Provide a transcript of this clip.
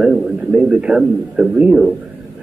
Moment may become a real.